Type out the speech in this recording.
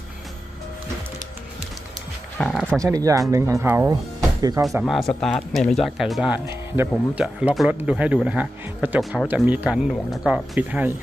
ฟังก์ชันอีกอย่างหนึ่งของเขาคือเขาสามารถสตาร์ทในระยะไกลได้ เดี๋ยวผมจะล็อกรถดูให้ดูนะฮะกระจกเขาจะมีการหน่วงแล้วก็ปิดให้